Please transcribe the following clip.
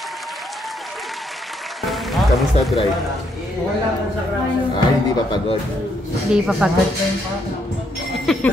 Kamusta drive? Ah, hindi pa pagod. Hindi pa pagod.